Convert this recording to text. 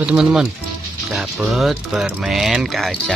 Teman-teman, dapat permen kacang.